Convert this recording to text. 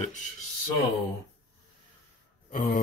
So,